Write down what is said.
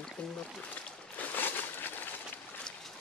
ពេញមុខ។